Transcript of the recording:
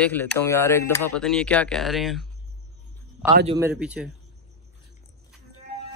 देख लेता हूँ यार एक दफ़ा, पता नहीं है क्या कह रहे हैं। आ जाओ मेरे पीछे।